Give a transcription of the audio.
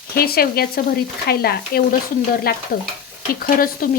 हे शेवग्याचं भरीत खायला एवढं सुंदर लागतं की खरंच तुम्ही.